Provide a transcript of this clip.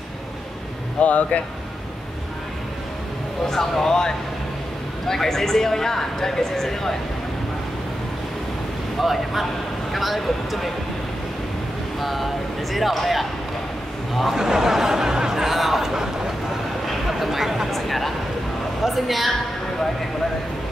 Rồi ok. Xong rồi. Cho anh cái CC thôi nhá, cho anh cái CC thôi. Rồi nhắm mắt. Các bạn ơi cùng cho mình. Cái gì đâu đây à? Đó. Nào. Tập máy sinh nhật á. Có sinh nhật.